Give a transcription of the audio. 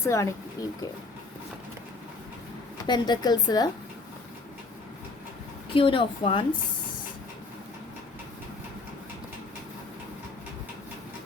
കാണിക്കും. പെന്റക്കിൾസിൽ queen of wands.